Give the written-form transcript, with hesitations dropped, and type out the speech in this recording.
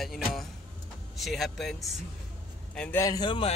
You know, shit happens. And then Herman.